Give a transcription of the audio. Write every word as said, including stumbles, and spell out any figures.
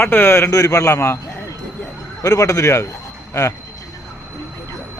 பாட்டு ரெண்டு வரி பாடலாமா? ஒரு பாட்டும் தெரியாது. ஆ.